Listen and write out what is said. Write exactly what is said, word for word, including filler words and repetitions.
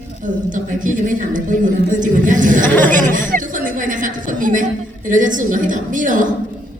เออ ต่อไปพี่จะไม่ถามอะไรก็อยู่นะเออจริงมันยากจริงเหรอทุกคนนึกไว้นะคะ ทุกคนมีไหมเดี๋ยวเราจะสุ่มแล้วให้ตอบมีเหรอ